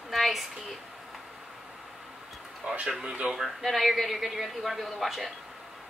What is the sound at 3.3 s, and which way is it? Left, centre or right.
A man's voice, centre.